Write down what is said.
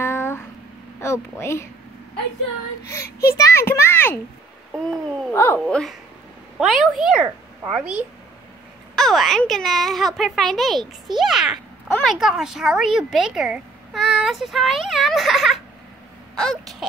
Oh boy. I'm done. He's done. Come on. Ooh. Oh. Why are you here, Barbie? Oh, I'm gonna help her find eggs. Yeah. Oh my gosh, how are you bigger? That's just how I am. Okay.